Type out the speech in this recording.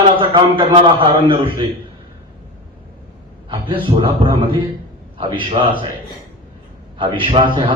काम करणारा हा अरण्य ऋषी आपल्या सोलापुरामध्ये हा विश्वास आहे, हा विश्वास आहे. हा.